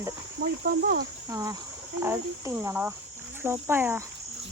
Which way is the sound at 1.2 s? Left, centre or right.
Centre.